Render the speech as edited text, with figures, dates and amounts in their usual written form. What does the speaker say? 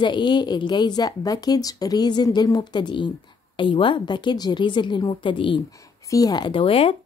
إيه الجايزة؟ package resin للمبتدئين. أيوه، package resin للمبتدئين، فيها أدوات.